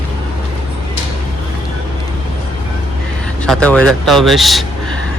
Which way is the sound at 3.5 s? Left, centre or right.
Centre.